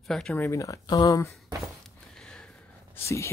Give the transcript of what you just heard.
Factor, maybe not. Let's see.